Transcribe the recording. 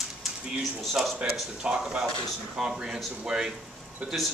The usual suspects that talk about this in a comprehensive way, but this